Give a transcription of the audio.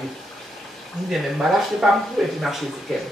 M di enben m pral achte pa m tou epi m achte tikè m.